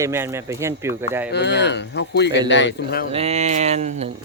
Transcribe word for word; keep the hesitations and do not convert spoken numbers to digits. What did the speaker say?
แม่นแม่นไปเฮียนปิวก็ได้บ่ยาก เออเฮาคุยกันได้ซุมเฮา แม่น.